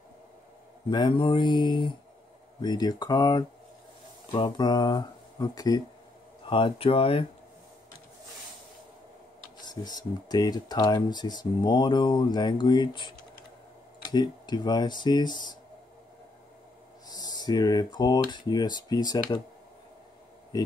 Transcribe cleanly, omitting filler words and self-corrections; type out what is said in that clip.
Memory, video card, blah blah. Okay, hard drive, system data time, system model, language, okay, devices, serial port, USB setup.